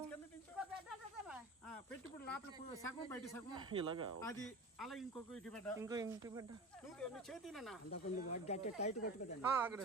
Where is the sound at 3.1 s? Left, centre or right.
Centre.